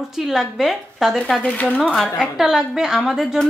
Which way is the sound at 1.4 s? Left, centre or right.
Centre.